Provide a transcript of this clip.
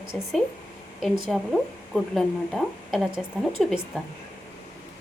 వచ్చేసి ఎండు చేపలు గుడ్లు అనమాట. ఎలా చేస్తానో చూపిస్తాను.